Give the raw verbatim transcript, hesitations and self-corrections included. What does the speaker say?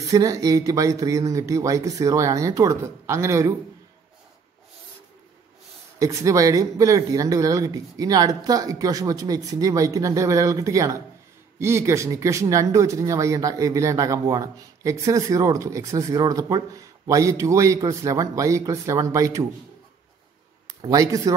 എക്സിന് eight by three എന്നും കിട്ടി, വൈക്ക് സീറോ ആണ് ഞാൻ ഇട്ട് കൊടുത്തത്. അങ്ങനെ ഒരു എക്സിന് വൈയുടെയും വില കിട്ടി, രണ്ട് വിലകൾ കിട്ടി. ഇനി അടുത്ത ഇക്വേഷൻ വെച്ചും എക്സിന്റെയും വൈക്കും രണ്ട് വിലകൾ കിട്ടുകയാണ്. ഈ ഇക്വേഷൻ ഇക്വേഷൻ രണ്ട് വെച്ചിട്ട് ഞാൻ വൈ ഉണ്ടാ വില ഉണ്ടാക്കാൻ പോവാണ്. എക്സിന് സീറോ കൊടുത്തു. എക്സിന് സീറോ കൊടുത്തപ്പോൾ y two y equals eleven, y equals eleven by two. വൈക്ക് സീറോ.